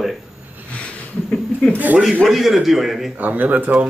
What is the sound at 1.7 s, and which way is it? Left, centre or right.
Speech, right.